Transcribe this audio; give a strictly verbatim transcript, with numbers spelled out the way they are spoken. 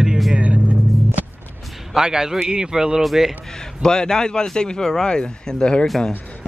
Again. All right, guys, we're eating for a little bit, but now he's about to take me for a ride in the Huracan.